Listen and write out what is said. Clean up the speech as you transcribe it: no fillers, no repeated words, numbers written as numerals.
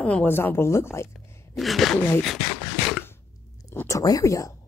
I don't know what Zomba look like. It look like Terraria.